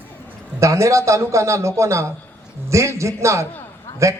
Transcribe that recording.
ધાનેરા તાલુકાના લોકોના દિલ જીતનાર વ્યક્તિ.